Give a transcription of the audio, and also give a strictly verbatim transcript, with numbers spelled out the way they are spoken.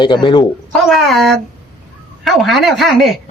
ก็ไม่รู้ เพราะว่าเฮาหาแนวทางเด้